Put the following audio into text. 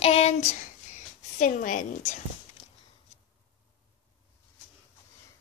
And Finland.